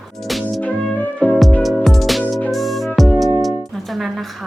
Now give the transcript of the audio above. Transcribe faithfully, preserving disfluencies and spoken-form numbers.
หลังจากนั้นนะคะ